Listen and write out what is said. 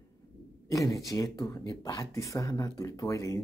Ile ni nchi yetu, ni bahati sana tulipewa ile.